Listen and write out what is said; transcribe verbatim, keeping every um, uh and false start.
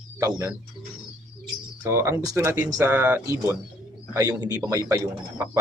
Kaunan. So, ang gusto natin sa ibon ay yung hindi pamaypay yung pakpak.